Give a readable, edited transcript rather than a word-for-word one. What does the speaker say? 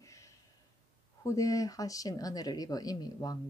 후대하신 은혜를 입어 이미 왕.